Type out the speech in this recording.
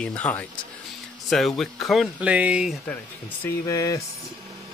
In height. So we're currently, I don't know if you can see this.